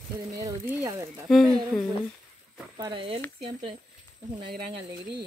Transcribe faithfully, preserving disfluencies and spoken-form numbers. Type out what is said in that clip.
El mero día, ¿verdad? Pero pues para él siempre es una gran alegría.